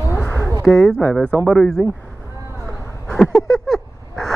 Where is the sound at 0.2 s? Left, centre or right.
Left.